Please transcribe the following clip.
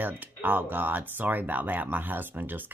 Oh, God, sorry about that. My husband just